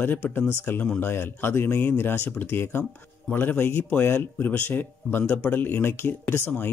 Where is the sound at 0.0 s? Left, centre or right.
Left.